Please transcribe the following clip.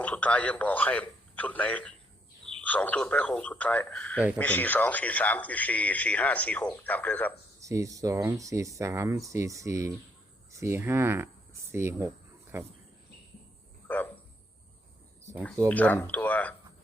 สุดท้ายจะบอกให้ชุดไหนสองชุดไปโค้งสุดท้าย ใช่ครับผม มี42 43 44 45 46จับเลยครับ 42 43 44 45 46ครับ ครับ สองตัวบน สามตัว